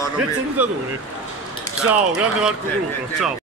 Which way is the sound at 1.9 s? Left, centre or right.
Centre.